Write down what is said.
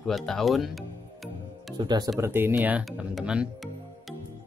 2 tahun sudah seperti ini ya teman-teman.